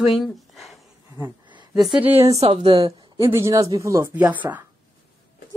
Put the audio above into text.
Between the citizens of the Indigenous People of Biafra.